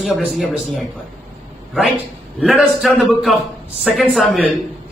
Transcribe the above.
Blessing, blessing வைப்பார். Right? Let us turn the book of 2 Samuel.